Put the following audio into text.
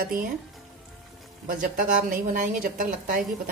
जाती हैं। बस जब तक आप नहीं बनाएंगे जब तक लगता है कि पता।